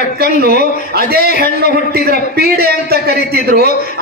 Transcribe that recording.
ಕಣ್ಣು, ಅದೇ ಹೆಣ್ಣು ಹುಟ್ಟಿದ್ರ ಪೀಡೆ ಅಂತ ಕರಿತಿದ್ರು.